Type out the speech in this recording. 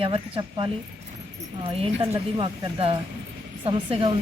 ఎవరికి చెప్పాలి, ఏంటన్నది మాకు పెద్ద సమస్యగా ఉంది.